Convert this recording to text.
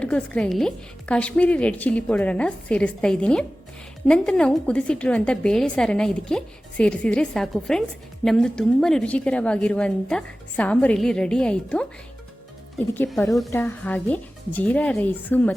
ಅದಕ್ಕೋಸ್ಕರ ಇಲ್ಲಿ Kashmiri red chilli ಪೌಡರನ್ನು ಸೇರಿಸ್ತಾ ಇದ್ದೀನಿ. ನಂತರ ನಾವು ಕುದಿಸಿಟ್ಟಿರುವಂಥ ಬೇಳೆ ಸಾರನ್ನು ಇದಕ್ಕೆ ಸೇರಿಸಿದರೆ ಸಾಕು ಫ್ರೆಂಡ್ಸ್. ನಮ್ಮದು ತುಂಬಾ ರುಚಿಕರವಾಗಿರುವಂಥ ಸಾಂಬಾರು ಇಲ್ಲಿ ರೆಡಿ ಆಯಿತು. ಇದಕ್ಕೆ ಪರೋಟ ಹಾಗೆ ಜೀರಾ ರೈಸು.